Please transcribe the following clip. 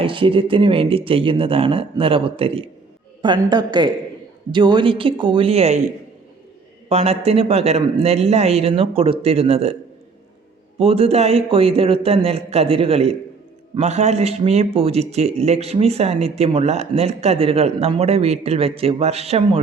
ഐശ്വര്യത്തിന് വേണ്ടി ചെയ്യുന്നതാണ് നിറപുത്തരി. പണ്ടൊക്കെ ജോലിക്ക് കൂലിയായി പണത്തിന് പകരം നെല്ലായിരുന്നു കൊടുത്തിരുന്നത്. പുതുതായി കൊയ്തെടുത്ത നെൽക്കതിരുകളിൽ മഹാലക്ഷ്മിയെ പൂജിച്ച് ലക്ഷ്മി സാന്നിധ്യമുള്ള നെൽക്കതിരുകൾ നമ്മുടെ വീട്ടിൽ വെച്ച് വർഷം മുഴുവൻ.